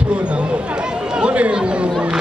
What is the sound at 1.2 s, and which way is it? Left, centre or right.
Speech, right.